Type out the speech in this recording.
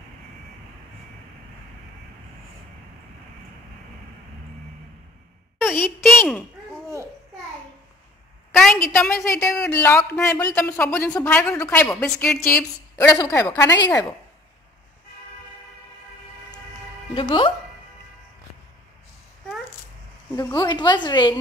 Eating? କାହିଁକି ତମେ ସେଇଟା ଲକ୍ ନାହିଁ ବୋଲି ତମେ ସବୁ ଜିନିଷ ବାହାର କରି ସେଠୁ ଖାଇବ? ବିସ୍କିଟ୍, ଚିପ୍ସ ଏଗୁଡ଼ା ସବୁ ଖାଇବ, ଖାନା କି ଖାଇବ? ଡୁଗୁ, ଡୁଗୁ, it was raining.